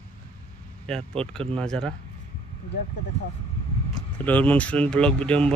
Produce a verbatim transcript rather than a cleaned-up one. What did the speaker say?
Airport का नज़ारा। Gate के देखा। तो डोर मन सुन ब्लॉग वीडियो में।